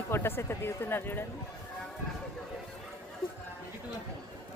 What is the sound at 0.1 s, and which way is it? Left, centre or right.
Speech, left.